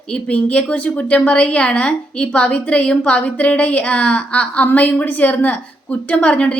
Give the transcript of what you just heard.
ഈ പിങ്കിയെക്കുറിച്ച് കുറ്റം പറയുകയാണ്. ഈ പവിത്രയും പവിത്രയുടെ അമ്മയും കൂടി ചേർന്ന് കുറ്റം പറഞ്ഞുകൊണ്ടിരിക്കുക.